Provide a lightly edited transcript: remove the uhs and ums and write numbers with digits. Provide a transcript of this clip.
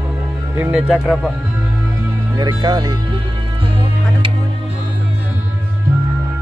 Ini Cakra, Pak. Ngeri kali.